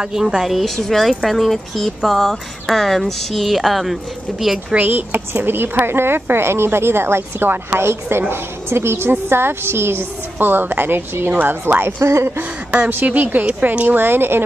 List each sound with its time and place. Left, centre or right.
0.0 s a woman's voice: centre
4.7 s a woman's voice: right
12.0 s speech: right
12.7 s speech: right
13.9 s a woman's voice: right